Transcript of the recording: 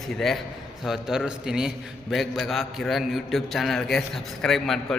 ಇದೆ. ಸೊ ತೋರಿಸ್ತೀನಿ. ಬೇಗ ಬೇಗ ಕಿರಣ್ ಯೂಟ್ಯೂಬ್ ಚಾನಲ್ಗೆ ಸಬ್ಸ್ಕ್ರೈಬ್ ಮಾಡ್ಕೊಳ್ಳಿ.